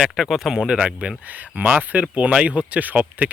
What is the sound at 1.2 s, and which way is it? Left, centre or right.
Speech, right.